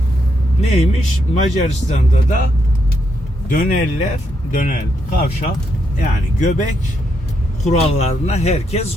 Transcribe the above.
Neymiş? Macaristan'da da dönerler, dönel kavşak yani göbek kurallarına herkes.